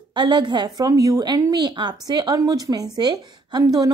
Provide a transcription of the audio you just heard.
अलग है, from you and me, आपसे और मुझ में से, हम दोनों।